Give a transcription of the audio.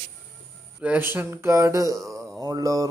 Ration card ഉള്ളവർ.